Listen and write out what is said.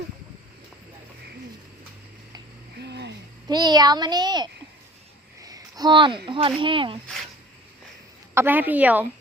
พี่เหี่ยวมานี่ ฮ้อน ฮ้อนแฮง เอาไปให้พี่เหี่ยว